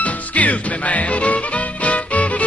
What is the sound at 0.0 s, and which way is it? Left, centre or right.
Music, left.